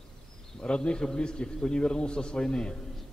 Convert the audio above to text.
Родных и близких, кто не вернулся с войны.